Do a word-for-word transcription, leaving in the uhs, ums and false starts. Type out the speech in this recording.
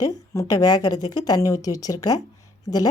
முட்டை வேகிறதுக்கு தண்ணி ஊற்றி வச்சுருக்கேன். இதில்.